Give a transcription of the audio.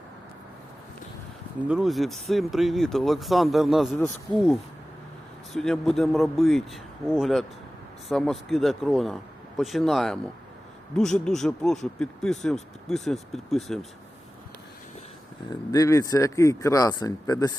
Друзі, всім привіт! Олександр на зв'язку. Сьогодні будемо робити огляд самоскида Крона. Починаємо. Дуже-дуже прошу, підписуємось, підписуємось, підписуємось. Дивіться, який красень.